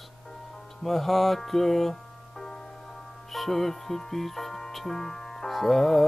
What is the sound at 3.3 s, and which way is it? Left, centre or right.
Music, centre.